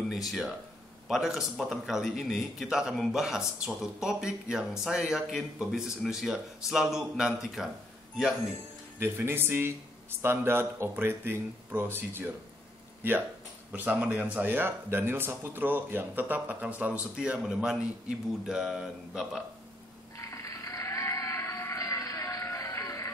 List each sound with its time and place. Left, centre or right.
0.1 s speech: centre
9.0 s speech: right; by 19.4 s centre
20.2 s music: left